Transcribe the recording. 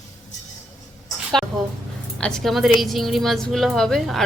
দেখো আজকে আমাদের এই চিংড়ি মাছগুলো হবে। আর